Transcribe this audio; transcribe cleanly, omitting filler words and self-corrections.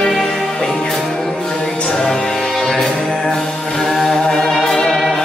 ไม่เคยเลยจากแรมรา